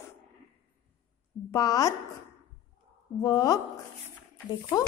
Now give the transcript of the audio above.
Bark, work. देखो।